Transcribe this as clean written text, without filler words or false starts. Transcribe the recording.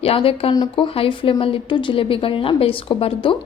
ಯಾವುದೇ ಕಾರಣಕ್ಕೂ ಹೈ ಫ್ಲೇಮಲ್ಲಿಟ್ಟು ಜಿಲೇಬಿಗಳನ್ನ ಬೇಯಿಸ್ಕೋಬಾರ್ದು.